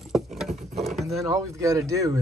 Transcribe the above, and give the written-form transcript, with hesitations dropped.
And then all we've got to do